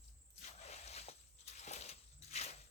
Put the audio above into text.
(no speech)